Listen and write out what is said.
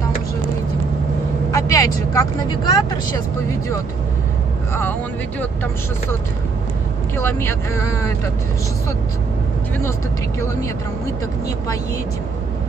Там уже выйдем. Опять же, как навигатор сейчас поведет, он ведет там 600 километров, 693 километра, мы так не поедем.